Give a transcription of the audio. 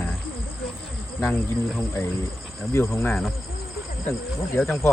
นั่งกินอยู่วิวทุ่งนาเนาะ เดี๋ยวจั่งพ้อ